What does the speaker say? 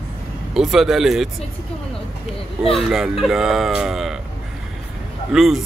Osa dalete. Oh là là. Luz.